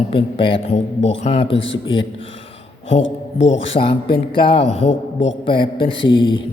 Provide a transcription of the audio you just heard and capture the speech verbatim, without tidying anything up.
เป็นแปด หกบวกห้าเป็นสิบเอ็ด หกบวกสามเป็นเก้า หกบวกแปดเป็นสี่